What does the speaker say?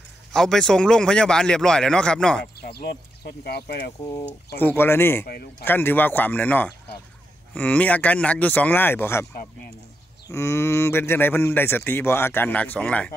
เอาไปส่งโรงพยาบาลเรียบร้อยแล้วเนาะครับเนาะ ครับ ครับ รถเพิ่นก็เอาไปแล้ว คู่ คู่กรณี ไปโรงพัก คันที่ว่าคว่ำน่ะเนาะ ครับ มีอาการหนักอยู่สองรายบ่ครับ ครับ แม่นครับ เป็นจังได๋ เพิ่นได้สติบ่ อาการหนักสองราย